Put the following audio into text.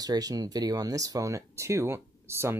Restoration video on this phone too.